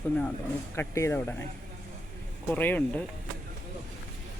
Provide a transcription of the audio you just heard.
Cut ചെയ്ത ഉടനെ കുറേ ഉണ്ട്.